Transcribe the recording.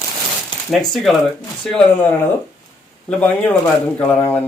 Next colour എന്ന് പറയുന്നത് നല്ല ഭംഗിയുള്ള പാറ്റേൺ കളറാണ്.